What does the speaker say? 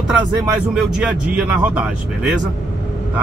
Vou trazer mais o meu dia a dia na rodagem, beleza? Tá?